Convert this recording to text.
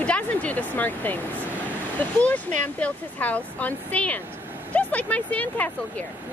Doesn't do the smart things. The foolish man built his house on sand, just like my sandcastle here.